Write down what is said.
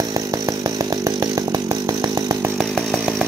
(no speech)